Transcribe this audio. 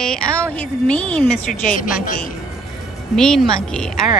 Oh, he's mean, Mr. Jade Monkey. Mean monkey. All right.